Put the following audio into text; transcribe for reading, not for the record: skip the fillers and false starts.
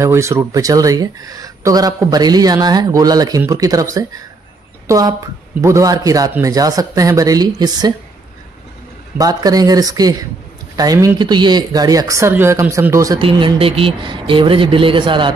वो इस रूट पे चल रही है। तो अगर आपको बरेली जाना है गोला लखीमपुर की तरफ से तो आप बुधवार की रात में जा सकते हैं बरेली। इससे बात करें अगर इसके टाइमिंग की तो ये गाड़ी अक्सर जो है कम से कम 2 से 3 घंटे की एवरेज डिले के साथ।